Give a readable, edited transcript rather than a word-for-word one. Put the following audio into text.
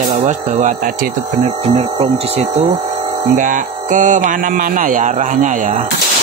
Ya Pak Bos, bahwa tadi itu benar-benar plong di situ, nggak kemana-mana ya arahnya ya.